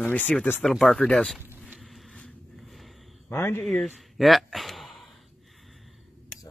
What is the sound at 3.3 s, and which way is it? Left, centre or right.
Speech, left.